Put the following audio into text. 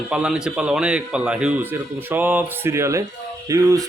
পাল্লা নিচে পাল্লা, অনেক পাল্লা, হিউজ, এরকম সব সিরিয়ালে হিউজ।